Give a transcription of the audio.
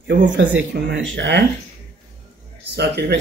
Eu vou fazer aqui um manjar, só que ele vai